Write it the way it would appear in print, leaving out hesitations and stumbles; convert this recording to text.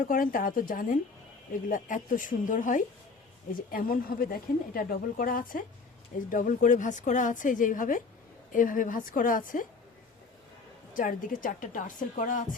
করেন তারা তো জানেন এগুলা এত সুন্দর হয়। এই যে এমন হবে দেখেন, এটা ডবল করা আছে, এই ডবল করে ভাঁজ করা আছে, এই যে এইভাবে এইভাবে ভাঁজ করা আছে, চারদিকে চারটা টার্সেল করা আছে।